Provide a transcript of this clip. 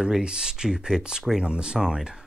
A really stupid screen on the side.